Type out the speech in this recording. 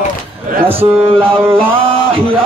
Rasulullah.